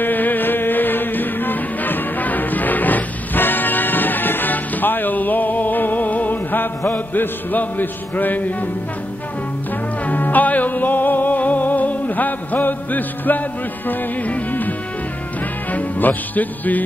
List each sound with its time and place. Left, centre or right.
0.0 s music: left
10.0 s music: left
15.7 s speech: left